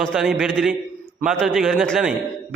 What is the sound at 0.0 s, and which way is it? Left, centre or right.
A man's voice, centre.